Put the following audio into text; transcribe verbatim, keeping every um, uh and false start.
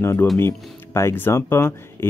Nan dòmi. Pa egzanp.